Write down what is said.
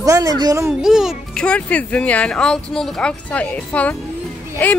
Zannediyorum bu Körfez'in yani Altınoluk, Aksa falan en